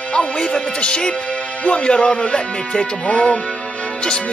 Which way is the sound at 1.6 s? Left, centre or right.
Left.